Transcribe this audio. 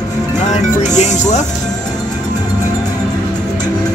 9 free games left.